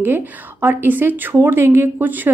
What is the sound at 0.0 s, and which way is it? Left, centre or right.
A woman's voice, right.